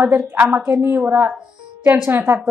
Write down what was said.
আমাকে নিয়ে ওরা টেনশনে থাকতো।